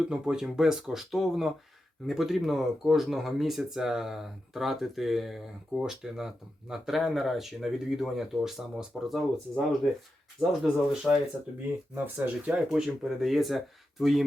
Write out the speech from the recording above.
Потім безкоштовно. Не потрібно кожного місяця тратити кошти на тренера чи на відвідування того ж самого спортзалу. Це завжди, завжди залишається тобі на все життя і потім передається твоїм.